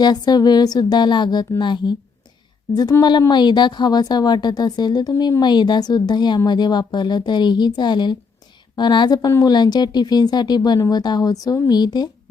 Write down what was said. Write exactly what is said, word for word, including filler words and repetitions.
जास्त वेळसुद्धा लागत नाही. जर तुम्हाला मैदा खावासा वाटत असेल तर तुम्ही मैदासुद्धा यामध्ये वापरलं तरीही चालेल, पण आज आपण मुलांच्या टिफिनसाठी बनवत आहोत, सो मी ते.